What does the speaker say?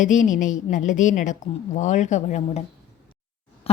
நல்லதே நினை, நல்லதே நடக்கும். வாழ்க வளமுடன்.